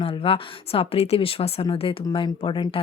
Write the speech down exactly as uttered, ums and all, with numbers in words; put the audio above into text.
ಅಲ್ವಾ? ಸೊ ಆ ಪ್ರೀತಿ ವಿಶ್ವಾಸ ಅನ್ನೋದೇ ತುಂಬ ಇಂಪಾರ್ಟೆಂಟ್.